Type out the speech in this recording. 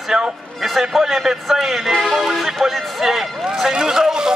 Et c'est pas les médecins et les maudits politiciens. C'est nous autres.